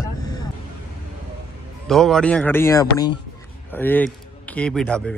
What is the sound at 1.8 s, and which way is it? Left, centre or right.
A man's voice, centre.